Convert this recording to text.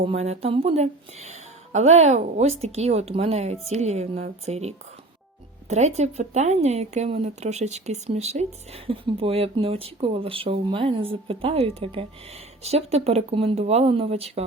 У мене там буде. Але ось такі от у мене цілі на цей рік. Третє питання, яке мене трошечки смішить, бо я б не очікувала, що у мене запитають таке: що б ти порекомендувала новачкам?